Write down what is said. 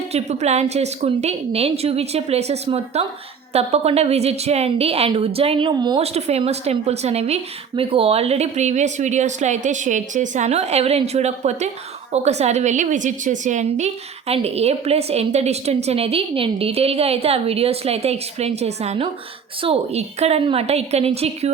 Trip plan చేసుకుంటే నేను చూపించే ప్లేసెస్ మొత్తం తప్పకుండా విజిట్ చేయండి. అండ్ ఉజ్జయిన్లో most famous temples అనేవి మీకు ఆల్రెడీ ప్రీవియస్ వీడియోస్లో అయితే షేర్ చేశాను. ఎవరైనా చూడకపోతే ఒకసారి వెళ్ళి విజిట్ చేసేయండి. And A place ఎంత డిస్టెన్స్ అనేది నేను డీటెయిల్గా అయితే ఆ వీడియోస్లో అయితే ఎక్స్ప్లెయిన్ చేశాను. సో ఇక్కడ అనమాట, ఇక్కడ నుంచి క్యూ.